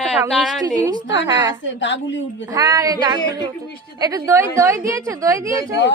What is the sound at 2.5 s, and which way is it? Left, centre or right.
Speech, centre.